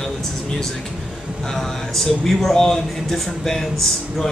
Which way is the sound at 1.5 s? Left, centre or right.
Centre.